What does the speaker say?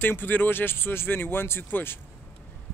Tem poder hoje é as pessoas verem o antes e o depois.